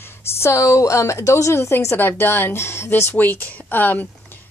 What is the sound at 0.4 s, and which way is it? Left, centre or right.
Speech, left.